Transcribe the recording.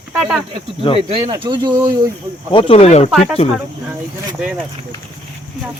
Tata. একটু দূরে drain আছে, ওই যে ওই ওই ওই ও চলে যাবে, ঠিক চলে যাবে। হ্যাঁ, এখানে ড্রেন আছে দেখো। যাও।